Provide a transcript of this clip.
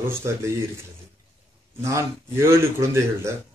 அலோர்ஸ்டார்லேயே இருக்கிறது. நான் 7 குழந்தைகளில்.